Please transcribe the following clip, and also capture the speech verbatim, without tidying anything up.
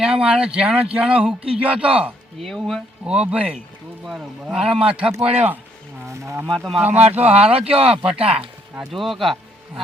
ત્યાં મારે ચેણો ચેણો હુકી ગયો તો. એવું હે? ઓ ભાઈ. તો બરોબર. મારા માથા પડ્યો. હા, ના, અમાર તો તમાર તો હારો થયો ફટા. આ જો કા.